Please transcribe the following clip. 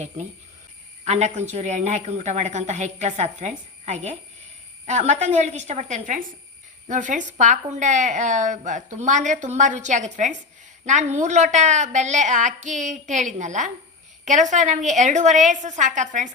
ಚಟ್ನಿ ಅನ್ನಕ್ಕೊಂಚೂರು ಎಣ್ಣೆ ಹಾಕೊಂಡು ಊಟ ಮಾಡೋಕ್ಕಂತ ಹೈ ಕ್ಲಾಸ್ ಆಯ್ತು ಫ್ರೆಂಡ್ಸ್. ಹಾಗೆ ಮತ್ತೊಂದು ಹೇಳಲಿಕ್ಕೆ ಇಷ್ಟಪಡ್ತೇನೆ ಫ್ರೆಂಡ್ಸ್. ನೋಡಿ ಫ್ರೆಂಡ್ಸ್, ಪಾಕುಂಡೆ ತುಂಬ ಅಂದರೆ ತುಂಬ ರುಚಿಯಾಗುತ್ತೆ ಫ್ರೆಂಡ್ಸ್. ನಾನು 3 ಲೋಟ ಬೆಲ್ಲ ಅಕ್ಕಿ ಹಿಟ್ಟು ಹೇಳಿದ್ನಲ್ಲ, ಕೆಲವು ಸಲ ನಮಗೆ 2.5 ಸಾಕಾತ್ ಫ್ರೆಂಡ್ಸ್.